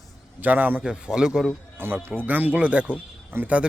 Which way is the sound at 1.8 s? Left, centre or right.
Right.